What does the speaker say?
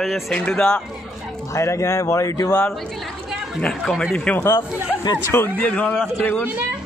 এই যে সেন্টুদা ভাইরা গ্রামের বড় YouTuber, comedy famous, চোখ দিয়ে ধোঁয়া বেড়াচ্ছে দেখুন।